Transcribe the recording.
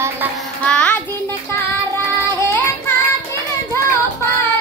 आ जिनका रहे खातिर झोपड़ा।